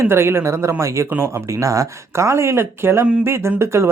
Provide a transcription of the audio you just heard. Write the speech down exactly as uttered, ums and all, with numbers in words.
இந்த ரயிலை நிரந்தரமாக இயக்கணும் அப்படின்னா, காலையில் கிளம்பி திண்டுக்கல்.